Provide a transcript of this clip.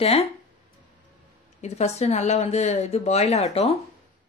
இது ஃபஸ்ட்டு நல்லா வந்து இது பாயில் ஆகட்டும்.